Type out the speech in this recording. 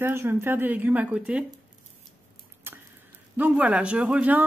Je vais me faire des légumes à côté. Donc voilà, je reviens.